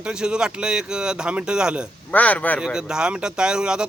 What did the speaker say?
मटण शिजू घातलं, एक 10 मिनिटं झालं. बर बर बर एक 10 मिनिटात तयार होईल आता.